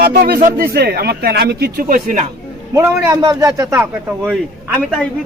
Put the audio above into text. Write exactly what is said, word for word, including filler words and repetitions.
কত বিচার দিছে আমার তেন, আমি কিচ্ছু কইছি না। মোটামুটি আমি ভাবছি আচ্ছা তা কত ওই আমি তাই।